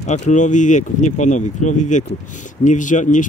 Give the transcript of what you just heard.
A królowi wieków, nie panowi, królowi wieków.